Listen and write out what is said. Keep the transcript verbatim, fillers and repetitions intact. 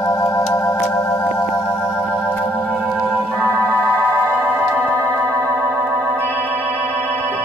(no speech)